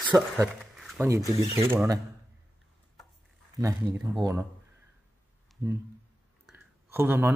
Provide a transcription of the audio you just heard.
Sợ thật. Có nhìn cái biến thế của nó này. Này, nhìn cái thằng hồ nó. Không dám nói.